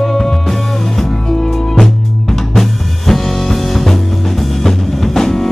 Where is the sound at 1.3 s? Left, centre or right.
Centre.